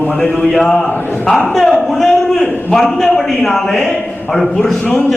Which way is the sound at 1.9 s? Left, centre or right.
Centre.